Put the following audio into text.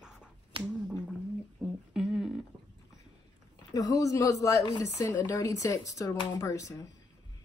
Who's most likely to send a dirty text to the wrong person?